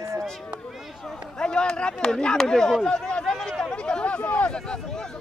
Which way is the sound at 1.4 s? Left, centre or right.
Left.